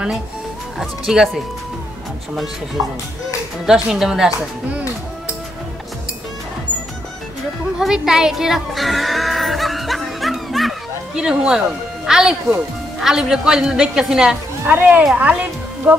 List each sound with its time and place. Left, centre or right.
0.7 s speech: centre
2.8 s a woman's voice: centre
7.8 s a sound: centre
11.1 s a woman's voice: centre
14.7 s a woman's voice: right